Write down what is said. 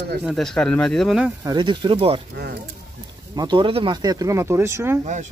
Bundan tashqari nima deydi buni? Reduktori bor. Motori deb maqtayib turgan motoringiz shumi?